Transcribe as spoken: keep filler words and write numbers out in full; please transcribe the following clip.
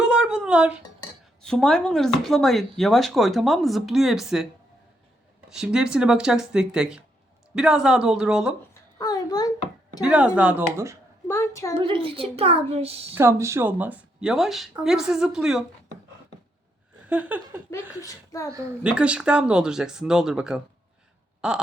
Bunlar. Su maymunları zıplamayın. Yavaş koy, tamam mı? Zıplıyor hepsi. Şimdi hepsine bakacaksın tek tek. Biraz daha doldur oğlum. Hayır, ben Biraz daha doldur. Ben kendim Burada küçük kalmış. Tam bir şey olmaz. Yavaş. Ama- Hepsi zıplıyor. Bir kaşık daha doldur. Bir kaşık daha mı dolduracaksın? Doldur bakalım.